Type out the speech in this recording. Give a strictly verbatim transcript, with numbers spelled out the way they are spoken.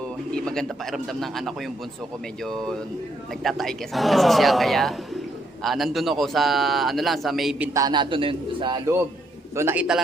Hindi maganda pakiramdam ng anak ko, yung bunso ko, medyo nagtatae kasi, kasi siya, kaya ah, nandun ako sa ano lang, sa may bintana doon, yun, sa loob. So nakita lang.